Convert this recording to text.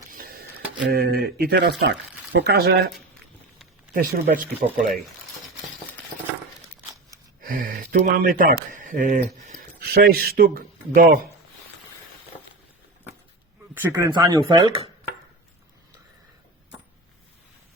I teraz tak, pokażę te śrubeczki po kolei. Tu mamy tak, 6 sztuk do przykręcaniu felg.